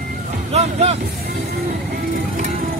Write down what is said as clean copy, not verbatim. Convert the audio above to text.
John, John.